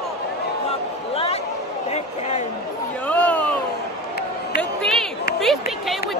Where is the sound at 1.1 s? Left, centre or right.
Left.